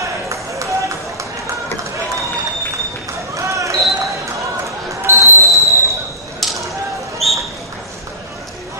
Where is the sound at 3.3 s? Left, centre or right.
Right.